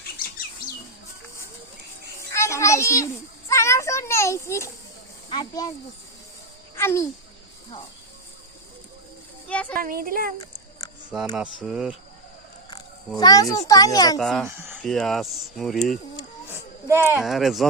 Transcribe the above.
আমি খালি চানাচুর নিয়েছি আর পেঁয়াজ দিছি আমি। আমি দিলাম। চানাচুর, মরিচ, চানাচুর তো আমি ধনিয়া পাতা, পেঁয়াজ, মুড়ি। দে। আরে।